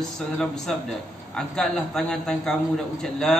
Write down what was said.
SAW bersabda, angkatlah tangan-tangan kamu dan ucap la.